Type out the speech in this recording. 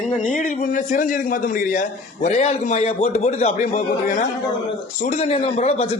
எங்க நீடில் புண்ணு சிரஞ்சு எதுக்கு மாத்த முடிக்கிறீங்க? ஒரே ஆளுக்கு மாயா போட்டு போட்டு அப்படியே போட்டுருக்கேன்னா சுடு தண்ணி இருந்தாலும் பரவாயில்ல, பச்சை.